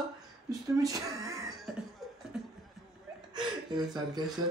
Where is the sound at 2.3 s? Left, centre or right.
Centre.